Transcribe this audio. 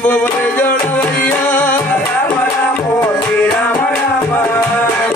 చూడవయ్యా. Rama Rama Srirama Rama.